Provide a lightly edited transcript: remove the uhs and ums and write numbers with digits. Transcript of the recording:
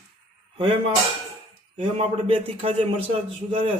હવે એમાં આપણે બે તીખા જે મરચાં સુધાર્યા.